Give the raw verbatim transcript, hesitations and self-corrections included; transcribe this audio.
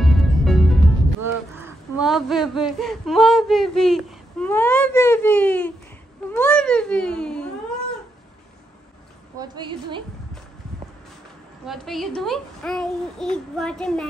My baby, my baby, my baby, my baby. What were you doing? What were you doing? I eat watermelon.